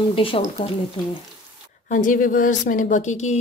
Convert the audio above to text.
Dish out कर लेते हैं। हाँ जी व्यूअर्स, मैंने बाकी की।